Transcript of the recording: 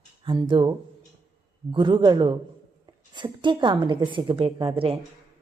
ಅಂದು ಗುರುಗಳು ಸತ್ಯಕಾಮನಿಗೆ ಸಿಗಬೇಕಾದ್ರೆ.